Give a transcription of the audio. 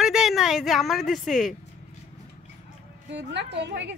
দেয় না, এই যে আমার দিছে। দুধ না কম হয়ে গেছে।